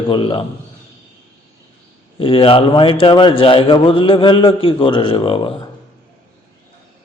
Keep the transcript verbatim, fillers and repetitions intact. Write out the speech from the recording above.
করলাম। এই আলমারিটা আবার জায়গা বদলে ফেললো কি করে রে বাবা?